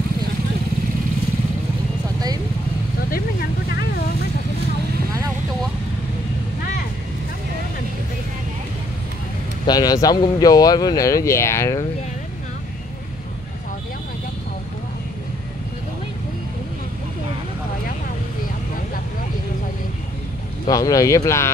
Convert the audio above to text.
Xoài tím. Xoài tím nó nhanh có trái hơn, mấy xoài kia nó lâu. Mà đâu có chua. Xoài nào sống cũng chua hết, vấn đề nó già nữa. Già nó ngọt. Xoài cái giống là giống xoài của ông. Xoài tôi quý cũng chua lắm. Xoài giống ông gì ông lập nó gì là xoài gì? Còn là ghép la.